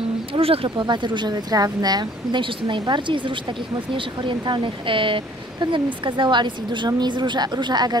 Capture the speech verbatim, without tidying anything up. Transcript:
Róże chropowate, róże wytrawne. Wydaje mi się, że to najbardziej z róż takich mocniejszych, orientalnych, e, pewnie bym wskazała, ale jest ich dużo mniej. Z róża, róża agar.